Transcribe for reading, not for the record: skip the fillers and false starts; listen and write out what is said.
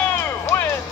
Win.